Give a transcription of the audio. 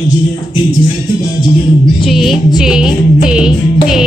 G, G, D, D.